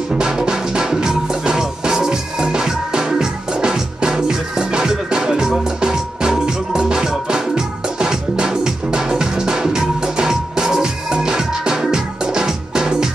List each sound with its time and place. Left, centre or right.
0.1 s music: centre